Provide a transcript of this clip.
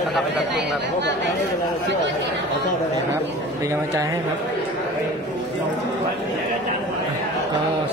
ครับ เป็นกำลังใจให้ครับ ก็